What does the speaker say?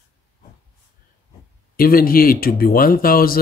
Even here it will be 1,000.